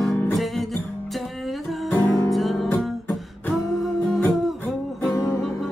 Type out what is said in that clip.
(no speech)